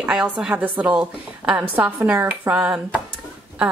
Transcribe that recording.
I also have this little softener from